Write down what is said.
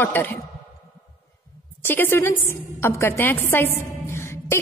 है। ठीक है स्टूडेंट्स, अब करते हैं एक्सरसाइज।